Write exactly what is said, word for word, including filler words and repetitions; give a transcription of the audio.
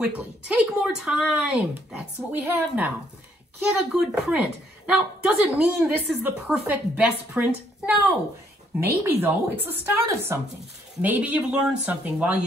Quickly. Take more time. That's what we have now. Get a good print. Now, does it mean this is the perfect best print? No. Maybe, though, it's the start of something. Maybe you've learned something while you